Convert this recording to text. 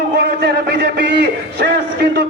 করেছেন বিজেপি, শেষ কিন্তু।